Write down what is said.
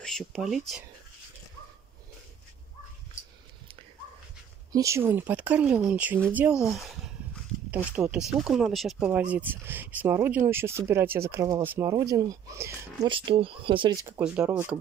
Еще полить. Ничего не подкармливала, ничего не делала. Потому что вот и с луком надо сейчас повозиться. И смородину еще собирать. Я закрывала смородину. Вот что. Смотрите, какой здоровый.